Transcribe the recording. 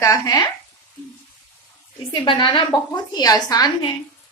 है। इसे बनाना बहुत ही आसान है।